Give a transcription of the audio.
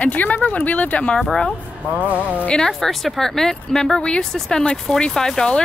And do you remember when we lived at Marlborough? In our first apartment, remember we used to spend like $45?